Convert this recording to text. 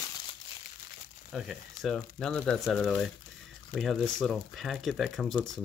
Okay, so now that that's out of the way, we have this little packet that comes with some